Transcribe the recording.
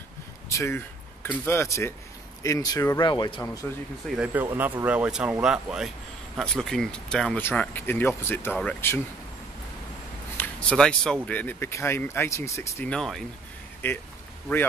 to convert it into a railway tunnel. So as you can see, they built another railway tunnel that way. That's looking down the track in the opposite direction. So they sold it, and it became 1869. It reopened.